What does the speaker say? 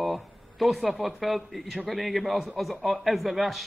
Toszafot fel, és akkor lényegében ezzel Rashi.